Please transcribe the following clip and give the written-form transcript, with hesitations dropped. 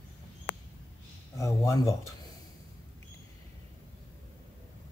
1 volt.